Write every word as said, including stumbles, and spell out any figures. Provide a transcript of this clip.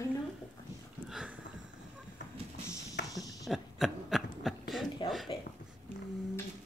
I know. Can't help it. Mm.